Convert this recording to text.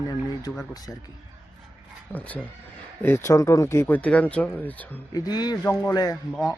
এমনি জোগাড় করছি আর কি। আচ্ছা, এই ছন টন কি কইতে আনছো? এটি জঙ্গলে।